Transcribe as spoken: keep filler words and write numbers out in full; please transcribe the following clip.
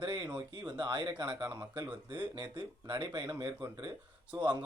மதுரையை நோக்கி வந்து ஆயிரக்கணக்கான மக்கள் வந்து நேற்று நடைப்பயணம் மேற்கொண்டு ஸோ அங்கே.